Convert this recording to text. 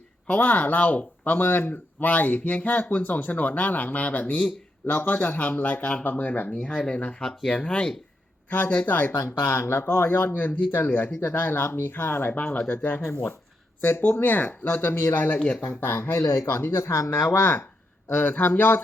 เพราะว่าเราประเมินไวเพียงแค่คุณส่งโฉนดหน้าหลังมาแบบนี้ เราก็จะทำรายการประเมินแบบนี้ให้เลยนะครับ เขียนให้ค่าใช้จ่ายต่างๆ แล้วก็ยอดเงินที่จะเหลือที่จะได้รับมีค่าอะไรบ้างเราจะแจ้งให้หมด เสร็จปุ๊บเนี่ยเราจะมีรายละเอียดต่างๆ ให้เลยก่อนที่จะทำนะว่า ทำยอด